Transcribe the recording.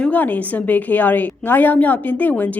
ကနေဆင်းပေးခဲ့ရတဲ့9ယောက်မြောက်ပြင်သစ်ဝန်ကြီ